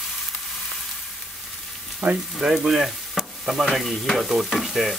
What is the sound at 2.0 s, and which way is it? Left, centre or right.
Speech, centre.